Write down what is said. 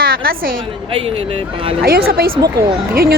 Kasi, Ay, yung pangalan. Ayun sa Facebook ko. Yun yung